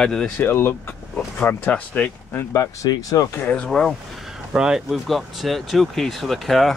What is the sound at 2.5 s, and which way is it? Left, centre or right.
Speech, left.